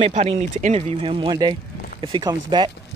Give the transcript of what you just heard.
May probably need to interview him one day if he comes back.